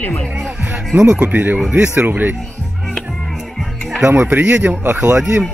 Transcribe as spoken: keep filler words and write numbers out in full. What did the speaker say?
Но мы купили его, двести рублей. Домой приедем, охладим.